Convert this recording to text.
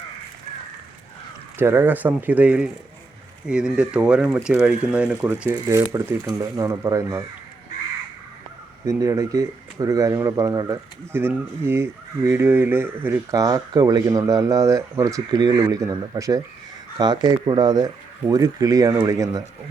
ചരകസംഹിതയിൽ ഇതിന്റെ തോരൻ വെച്ച് കഴിക്കുന്നതിനെക്കുറിച്ച് രേഖപ്പെടുത്തിയിട്ടുണ്ട് എന്നാണ് പറയുന്നത്. ഇതിന്റെ ഇടയ്ക്ക് ഒരു കാര്യം കൂടെ പറഞ്ഞോട്ടെ. ഈ വീഡിയോയിൽ ഒരു കാക്ക വിളിക്കുന്നുണ്ട്, അല്ലാതെ കുറച്ച് കിളികൾ വിളിക്കുന്നുണ്ട്. പക്ഷേ കാക്കയെ കൂടാതെ ഒരു കിളിയാണ് വിളിക്കുന്നത്.